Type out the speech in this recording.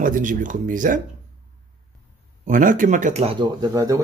غادي نجيب لكم ميزان. وهنا كما كتلاحظوا دابا هذا هو.